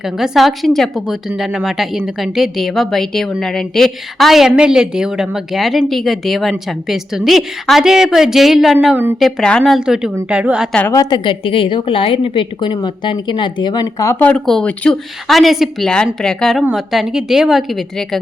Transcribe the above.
సాక్ష్యం చెప్పబోతుందన్నమాట. ఎందుకంటే దేవా బయటే ఉన్నాడంటే ఆ ఎమ్మెల్యే దేవుడమ్మ గ్యారంటీగా దేవాన్ని చంపేస్తుంది. అదే జైల్లో అన్నా ఉంటే ప్రాణాలతోటి ఉంటాడు. ఆ తర్వాత గట్టిగా ఏదో ఒక లాయర్ని పెట్టుకొని మొత్తానికి నా దేవాన్ని కాపాడుకోవచ్చు అనేసి ప్లాన్ ప్రకారం మొత్తానికి దేవాకి వ్యతిరేకంగా.